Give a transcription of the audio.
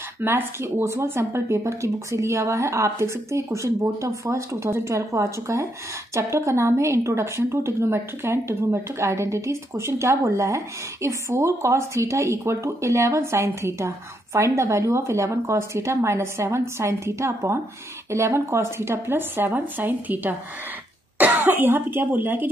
Maths की Oswal sample paper की book से लिया हुआ है। आप देख सकते हैं question board term first 2012 को आ चुका है। चैप्टर का नाम है introduction to trigonometric and trigonometric identities. Question क्या बोल रहा है, if 4 cos theta equal to 11 sine theta, find the value of 11 cos theta minus 7 sine theta upon 11 cos theta plus 7 sine theta. यहाँ पे क्या बोल रहा है कि